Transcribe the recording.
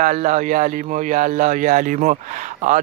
یا الله یا علیمو، یا الله یا علیمو.